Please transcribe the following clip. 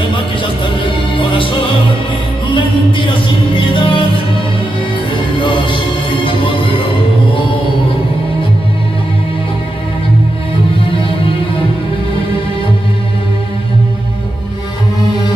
Maquillaste el corazón, mentira sin piedad, qué lástima del amor.